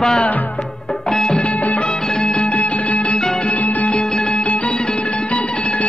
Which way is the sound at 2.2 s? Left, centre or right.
Left.